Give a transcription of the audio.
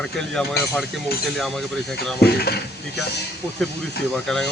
پھڑ کے لجاواں گے، پھڑ کے موڑ کے لیاواں گے، آپریشن کراواں گے، ٹھیک ہے۔ اوتھے پوری سیوا کراں گے۔